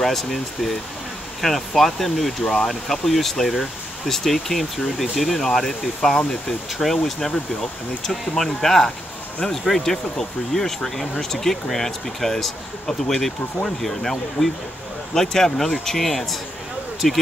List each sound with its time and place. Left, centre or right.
0.0 s speech: centre
2.7 s speech: centre
7.1 s speech: centre
12.8 s speech: centre
13.7 s speech: centre